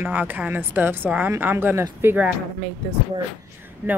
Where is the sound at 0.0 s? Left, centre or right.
Right.